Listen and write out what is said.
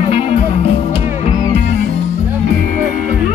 (no speech)